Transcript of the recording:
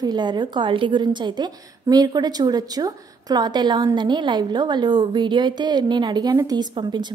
Feel అయ్యారు quality గురించి అయితే. మీరు కూడా చూడొచ్చు క్లాత్ ఎలా ఉందని లైవ్లో. వాళ్ళు వీడియో అయితే నేను అడిగాను తీసి పంపించమని.